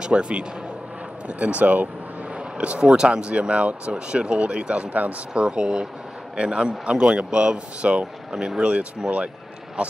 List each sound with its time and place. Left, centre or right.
0.0 s speech: centre
5.3 s speech: centre